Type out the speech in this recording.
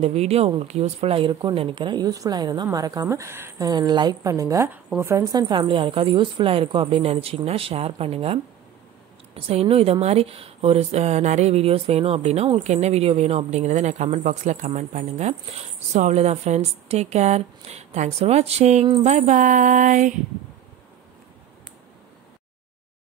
இந்த வீடியோ உங்களுக்கு யூஸ்ஃபுல்லாக இருக்கும்னு நினைக்கிறேன். யூஸ்ஃபுல்லாக இருந்தால் மறக்காமல் லைக் பண்ணுங்கள். உங்கள் friends and family யாருக்காவது யூஸ்ஃபுல்லாக இருக்கும் அப்படின்னு நினச்சிங்கன்னா ஷேர் பண்ணுங்கள். ஸோ இன்னும் இதை மாதிரி ஒரு நிறைய வீடியோஸ் வேணும் அப்படின்னா உங்களுக்கு என்ன வீடியோ வேணும் அப்படிங்கிறத நான் கமெண்ட் பாக்ஸில் கமெண்ட் பண்ணுங்கள். ஸோ அவ்வளோதான் friends, take care, thanks for வாட்சிங், பை பாய்.